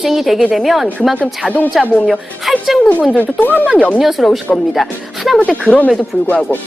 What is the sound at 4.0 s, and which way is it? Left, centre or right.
Speech, centre.